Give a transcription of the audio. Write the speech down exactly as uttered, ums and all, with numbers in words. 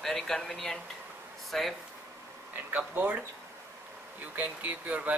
Very convenient safe and cupboard. You can keep your